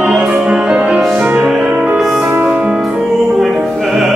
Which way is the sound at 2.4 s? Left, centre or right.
Centre.